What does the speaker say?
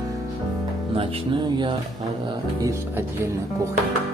Начну я из отдельной кухни.